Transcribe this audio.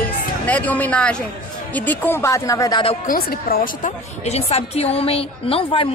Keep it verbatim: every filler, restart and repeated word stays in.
Né, de homenagem e de combate, na verdade, ao câncer de próstata. E a gente sabe que homem não vai